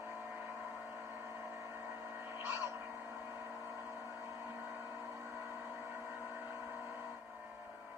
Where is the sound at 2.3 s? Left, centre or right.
Right.